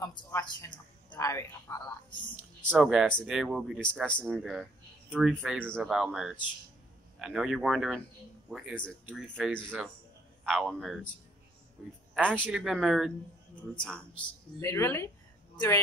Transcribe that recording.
Welcome to our channel, Diary of Our Lives. So guys, today we'll be discussing the three phases of our marriage. I know you're wondering, what is the three phases of our marriage? We've actually been married 3 times. Literally 3.